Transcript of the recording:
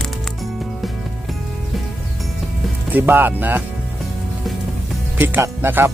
ที่บ้านนะ พิกัดนะครับ